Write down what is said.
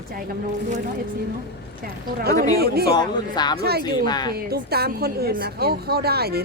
ใจกับน้องด้วยเนาะ FC เนาะจ้ะพวกเรา ก็จะมีรุ่น2รุ่น3รุ่น4มา ตูมตามคนอื่นนะเขาเข้าได้นี่